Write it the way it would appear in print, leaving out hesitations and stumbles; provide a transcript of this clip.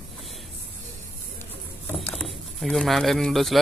ஐயோ, மேலே இருந்துச்சுல.